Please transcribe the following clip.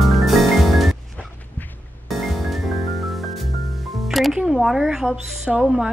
Drinking water helps so much.